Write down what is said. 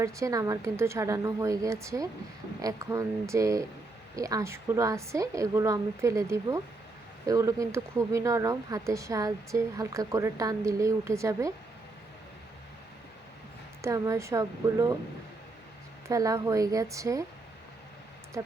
পারছেন আমার কিন্তু ছাড়ানো হয়ে গেছে। এখন যে এই আঁশগুলো আছে এগুলো আমি ফেলে দিব। এগুলো কিন্তু খুবই নরম, হাতের সাহায্যে হালকা করে টান দিলেই উঠে যাবে। তো আমার সবগুলো ফেলা হয়ে গেছে।